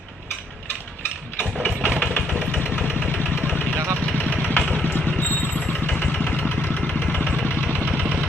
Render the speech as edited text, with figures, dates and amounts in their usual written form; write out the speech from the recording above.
ติดแล้วครับ